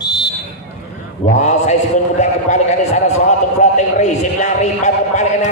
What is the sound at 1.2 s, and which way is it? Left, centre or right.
A man's voice, left.